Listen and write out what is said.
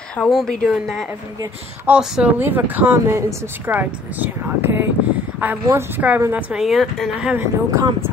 I won't be doing that ever again. Also, leave a comment and subscribe to this channel, okay? I have one subscriber, and that's my aunt, and I have no comments.